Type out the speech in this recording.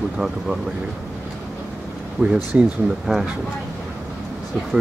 We'll talk about later. We have scenes from the Passion. So